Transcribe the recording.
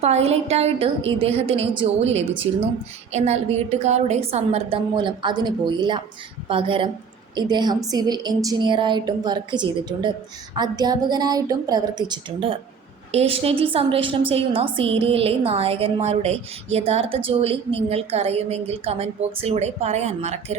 പൈലറ്റായിട്ട് ഇദ്ദേഹത്തിന് ജോലി ലഭിച്ചിരുന്നു. എന്നാൽ വീട്ടുകാരുടെ സമ്മർദ്ദം മൂലം അതിന് പോയില്ല. പകരം ഇദ്ദേഹം സിവിൽ എഞ്ചിനീയറായിട്ടും വർക്ക് ചെയ്തിട്ടുണ്ട്. അധ്യാപകനായിട്ടും പ്രവർത്തിച്ചിട്ടുണ്ട്. ഏഷ്യനെറ്റിൽ സംപ്രേഷണം ചെയ്യുന്ന സീരിയലിലെ നായകന്മാരുടെ യഥാർത്ഥ ജോലി നിങ്ങൾക്കറിയുമെങ്കിൽ കമൻറ്റ് ബോക്സിലൂടെ പറയാൻ മറക്കരുത്.